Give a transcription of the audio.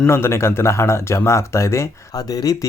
11ನೇ ಕಂತಿನ ಹಣ ಜಮಾ ಆಗ್ತಾ ಇದೆ. ಅದೇ ರೀತಿ.